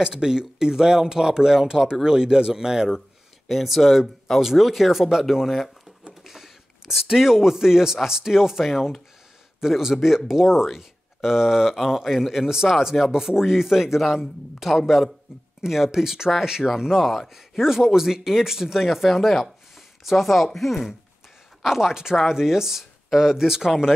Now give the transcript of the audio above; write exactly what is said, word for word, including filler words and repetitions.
To be either that on top or that on top. It really doesn't matter. And so I was really careful about doing that. Still with this, I still found that it was a bit blurry uh, in, in the sides. Now, before you think that I'm talking about a you know, a piece of trash here, I'm not. Here's what was the interesting thing I found out. So I thought, hmm, I'd like to try this, uh, this combination.